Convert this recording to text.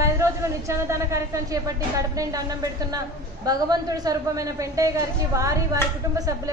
5 రోజులు నిత్యాన్నదాన కార్యక్రమం చేపట్టి కడుపు నిండా అన్నం పెడుతున్న భగవంతుడి స్వరూపమైన పెంటయ్య గారికి వారి వారి కుటుంబ సభ్యుల.